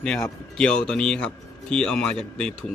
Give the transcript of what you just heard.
เนี่ยครับ เกลียวตัวนี้ครับที่เอามาจากในถุง